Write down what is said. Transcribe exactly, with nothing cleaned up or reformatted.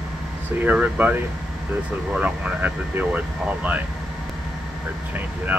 See everybody, this is what I'm gonna have to deal with all night. They're changing out.